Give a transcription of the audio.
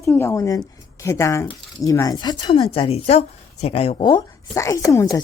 같은 경우는 개당 24,000원짜리죠. 제가 요거 사이즈 먼저.